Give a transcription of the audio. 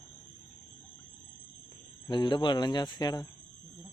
ഇവിടെ വെള്ളം ജാസ്തിയാടാ.